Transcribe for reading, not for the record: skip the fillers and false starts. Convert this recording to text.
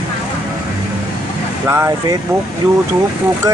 Line Facebook YouTube Google.